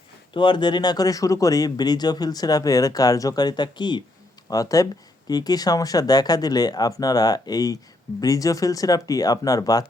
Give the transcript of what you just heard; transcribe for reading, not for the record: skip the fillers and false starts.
তো আর দেরি না করে শুরু করি। ব্রিজোফিল সিরাপের কার্যকারিতা কি, অতএব কী কী সমস্যা দেখা দিলে আপনারা এই ব্রিজোফিল সিরাপটি আপনার বাচ্চা।